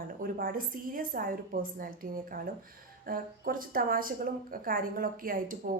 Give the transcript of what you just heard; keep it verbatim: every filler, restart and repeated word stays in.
ഒരുപാട് സീരിയസ് ആയൊരു പേഴ്സണാലിറ്റിനേക്കാളും കുറച്ച് തമാശകളും കാര്യങ്ങളൊക്കെ ആയിട്ട് പോകും.